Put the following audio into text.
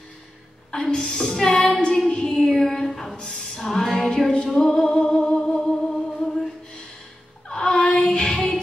I'm standing here outside your door. I hate.